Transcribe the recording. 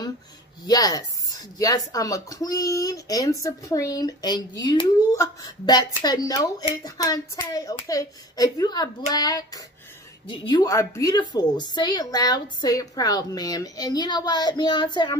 Yes, yes, I'm a queen and supreme, and you better know it, hunty, okay? If you are black, you are beautiful. Say it loud, say it proud, ma'am. And you know what, Beyonce, I'm